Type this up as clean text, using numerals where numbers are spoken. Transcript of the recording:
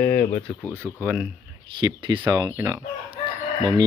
ເບິດສູ່ຜູ້ສູ່ຄົນ. ຄລິບທີສອງພີ່ນ້ອງ ບໍ່ມີ